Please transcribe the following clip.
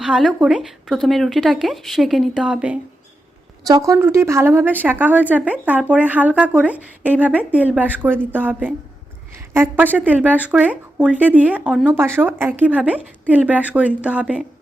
ভালো করে প্রথমে রুটিটাকে সেঁকে নিতে হবে। যখন রুটি ভালোভাবে সেঁকা হয়ে যাবে তারপরে হালকা করে এইভাবে তেল ব্রাশ করে দিতে হবে। এক পাশে তেল ব্রাশ করে উল্টে দিয়ে অন্য পাশেও একইভাবে তেল ব্রাশ করে দিতে হবে।